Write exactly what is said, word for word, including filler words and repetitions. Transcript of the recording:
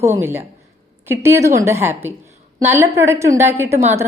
അനുഭവമില്ല. കിട്ടിയതുകൊണ്ട് happy. നല്ല product ഉണ്ടാക്കിയിട്ട് മാത്രം.